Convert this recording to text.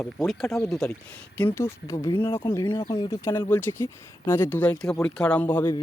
পরীক্ষাটা হবে 2 তারিখ, কিন্তু বিভিন্ন রকম ইউটিউব চ্যানেল বলছে কি না যে 2 তারিখ থেকে পরীক্ষা আরম্ভ হবে।